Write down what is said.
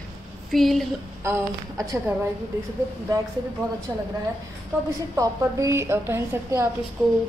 Feel अच्छा कर रहा है कि देख सकते हैं बैक से भी बहुत अच्छा लग रहा है। तो आप इसे टॉप पर भी पहन सकते हैं, आप इसको।